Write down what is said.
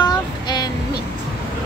And meat.